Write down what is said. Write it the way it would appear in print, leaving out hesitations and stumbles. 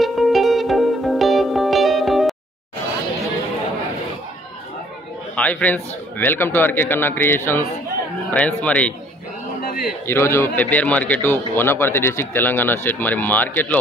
Hi friends, welcome to RK Kanna creations. Friends, మరి ఈరోజు Pebbair market, Wanaparthy district, Telangana state. మరి మార్కెట్లో